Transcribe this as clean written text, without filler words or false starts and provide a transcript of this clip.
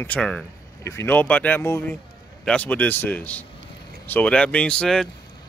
Turn. If you know about that movie, that's what this is. So with that being said,